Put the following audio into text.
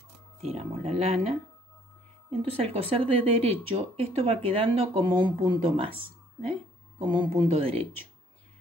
Tiramos la lana. Entonces al coser de derecho, esto va quedando como un punto más, ¿eh? Como un punto derecho.